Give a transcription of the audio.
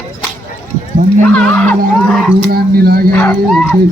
1200 అడుగుల దూరాన్ని లాగాయి.